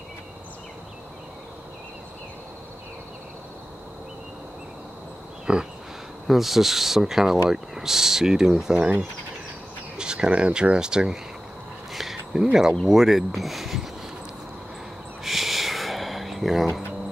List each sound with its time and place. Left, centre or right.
5.5 s speech: centre
6.2 s speech: centre
9.9 s speech: centre
11.9 s a sound: centre
12.8 s speech: centre
15.2 s a sound: centre